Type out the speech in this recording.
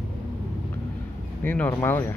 Ini normal ya.